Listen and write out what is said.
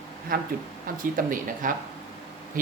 ห้ามจุดห้ามชี้ตำหนินะครับ